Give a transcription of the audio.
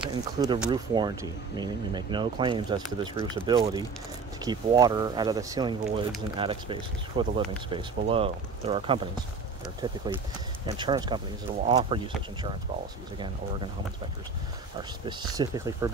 Include a roof warranty, meaning we make no claims as to this roof's ability to keep water out of the ceiling voids and attic spaces for the living space below. There are companies, there are typically insurance companies that will offer you such insurance policies. Again, Oregon home inspectors are specifically forbidden.